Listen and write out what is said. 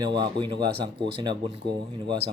Ginawa ko, hinugasan ko, sinabon ko, hinugasan.